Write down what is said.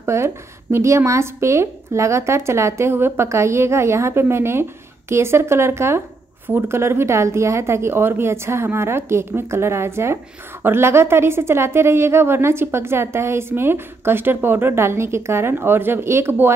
पर मीडियम आंच पे लगातार चलाते हुए पकाइएगा। यहाँ पे मैंने केसर कलर का फूड कलर भी डाल दिया है ताकि और भी अच्छा हमारा केक में कलर आ जाए। और लगातार इसे चलाते रहिएगा वरना चिपक जाता है इसमें कस्टर्ड पाउडर डालने के कारण। और जब एक बॉयल।